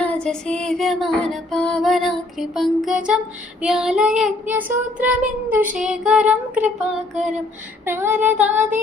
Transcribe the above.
రాజసేవ్యమాన పావనాగ్రిపంకజం వ్యాలయజ్ఞసూత్రమిందుశేఖరం కృపాకరం నారదాది.